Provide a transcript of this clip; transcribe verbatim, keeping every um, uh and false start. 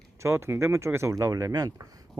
저 동대문 쪽에서 올라오려면.